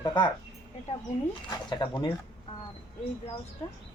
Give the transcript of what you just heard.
এটা কার? এটা বুনি। আচ্ছা, এটা বোনের। আর এই ব্লাউজটা।